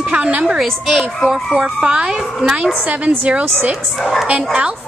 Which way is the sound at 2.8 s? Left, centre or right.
Right.